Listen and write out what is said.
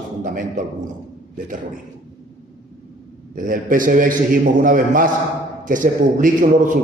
Fundamento alguno de terrorismo. Desde el PCV exigimos una vez más que se publiquen los resultados.